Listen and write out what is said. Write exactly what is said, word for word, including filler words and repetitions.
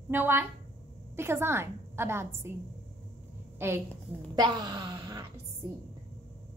Know why? Because I'm a bad seed. A bad seed.